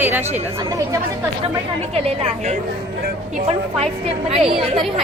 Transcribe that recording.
1300ला. आता ह्याच्यामध्ये कस्टमाइज आम्ही केलेलं आहे. ती पण 5 स्टेपमध्ये येते. आणि तरी.